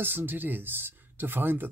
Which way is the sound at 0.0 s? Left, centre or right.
Right.